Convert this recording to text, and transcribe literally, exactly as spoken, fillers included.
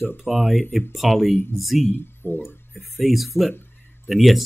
To apply a poly Z or a phase flip, then yes,